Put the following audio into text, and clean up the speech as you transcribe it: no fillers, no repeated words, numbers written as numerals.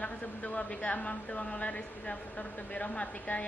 Laka sumtu wa bika amantu wa ala rizqika aftartu bi rahmatika.